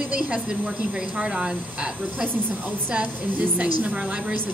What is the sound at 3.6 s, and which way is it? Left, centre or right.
Speech, right.